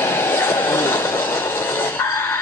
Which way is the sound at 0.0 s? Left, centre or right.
Left.